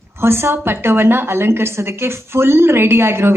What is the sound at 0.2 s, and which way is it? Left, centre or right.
A woman's voice, right.